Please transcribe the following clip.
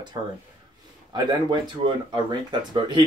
Turn. I then went to a rink that's about 80